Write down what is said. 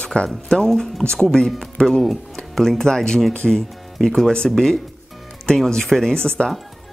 Então, descobri pela entradinha aqui, micro USB, tem umas diferenças, tá?